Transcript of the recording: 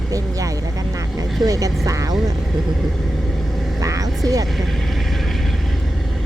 เส้นใหญ่แล้วก็หนักนะช่วยกันสาว สาวเชือก